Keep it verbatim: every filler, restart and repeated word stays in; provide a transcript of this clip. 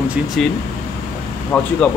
chín chín hoặc truy cập.